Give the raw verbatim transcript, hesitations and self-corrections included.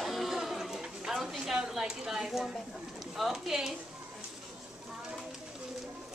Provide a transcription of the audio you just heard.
I don't think I would like it either. Okay.